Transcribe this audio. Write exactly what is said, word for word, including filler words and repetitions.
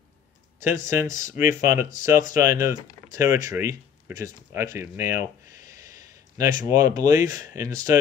ten cents refund at South Australia Northern Territory, which is actually now nationwide, I believe, in the state.